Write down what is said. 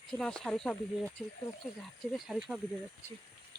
না, শাড়ি সব ভিজে যাচ্ছে, দেখতে পাচ্ছ? যাচ্ছে যে শাড়ি সব ভিজে যাচ্ছে।